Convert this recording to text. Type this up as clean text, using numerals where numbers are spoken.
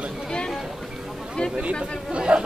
Bien.